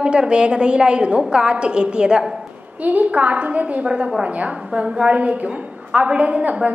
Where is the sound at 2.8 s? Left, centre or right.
Right.